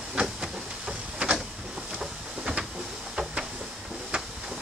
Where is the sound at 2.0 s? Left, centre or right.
Centre.